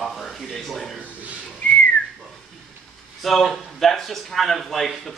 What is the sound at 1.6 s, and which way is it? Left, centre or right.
Whistling, left.